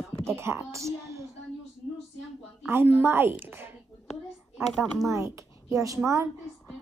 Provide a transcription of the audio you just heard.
the cat. I'm Mike. I got Mike. You're smart.